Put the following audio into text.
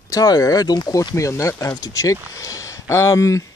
tire. Don't quote me on that, I have to check.